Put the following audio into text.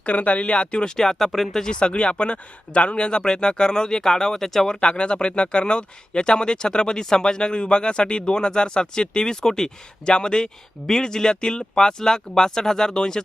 करण्यात आलेली अतिवृष्टी आतापर्यंतची सगळी आपण जाणून घेण्याचा प्रयत्न करणार आहोत. एक आढावा त्याच्यावर टाकण्याचा प्रयत्न करणार आहोत. याच्यामध्ये छत्रपती संभाजीनगर विभागासाठी 2723 कोटी, ज्यामध्ये बीड जिल्ह्यातील 5,62,200.